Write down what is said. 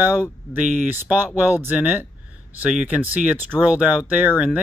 Out the spot welds in it, so you can see it's drilled out there and